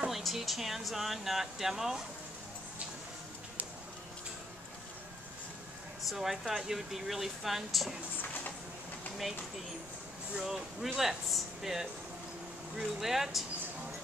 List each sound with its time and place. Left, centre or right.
0.1 s speech: centre
6.0 s speech: centre
10.3 s speech: centre